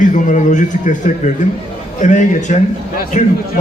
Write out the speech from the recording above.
Biz de onlara lojistik destek verdim. Emeği geçen tüm